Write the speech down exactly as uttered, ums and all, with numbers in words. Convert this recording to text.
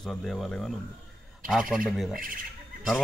స్వామి దేవాలయం అని ఉంది ఆ కొండ మీద. తర్వాత.